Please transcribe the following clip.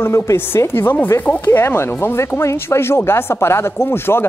No meu PC e vamos ver qual que é, mano. Vamos ver como a gente vai jogar essa parada, como joga.